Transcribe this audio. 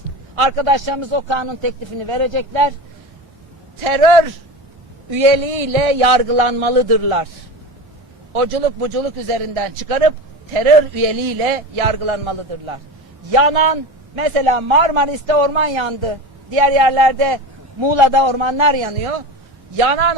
Arkadaşlarımız o kanun teklifini verecekler. Terör üyeliğiyle yargılanmalıdırlar. Oculuk buculuk üzerinden çıkarıp terör üyeliğiyle yargılanmalıdırlar. Yanan, mesela Marmaris'te orman yandı. Diğer yerlerde Muğla'da ormanlar yanıyor. Yanan